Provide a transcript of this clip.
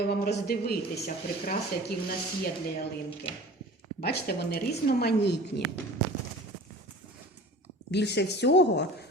Вам роздивитися прикраси, які в нас є для ялинки. Бачите, вони різноманітні. Більше всього.